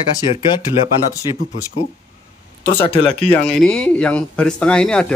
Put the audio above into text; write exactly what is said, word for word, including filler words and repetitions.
Kasih harga delapan ratus ribu bosku. Terus ada lagi yang ini, yang baris tengah ini ada.